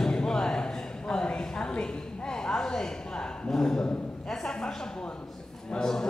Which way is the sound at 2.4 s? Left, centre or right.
Left.